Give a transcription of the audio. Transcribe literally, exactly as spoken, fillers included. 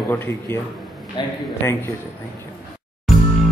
को ठीक किया। Thank you. Thank you sir, thank you.